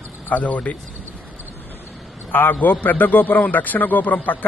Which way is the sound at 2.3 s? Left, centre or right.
Left.